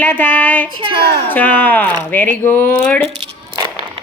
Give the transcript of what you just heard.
થાય? 6. Very good.